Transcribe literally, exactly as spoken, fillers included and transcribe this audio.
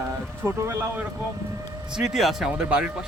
ছোটবেলাও এরকম স্মৃতি আছে আমাদের বাড়ির পাশে।